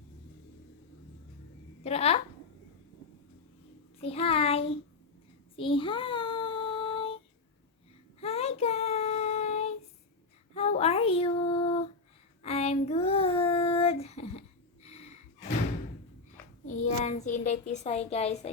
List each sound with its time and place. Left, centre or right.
1.8 s a woman's voice: centre
4.0 s a child's voice: centre
5.5 s child singing: centre
8.2 s child singing: centre
14.8 s gasp: centre
16.6 s a woman's voice: left